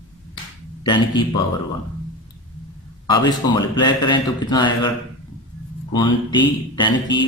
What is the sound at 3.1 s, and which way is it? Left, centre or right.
Speech, centre.